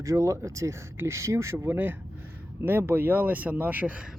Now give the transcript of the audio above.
Цих кліщів, щоб вони не боялися наших.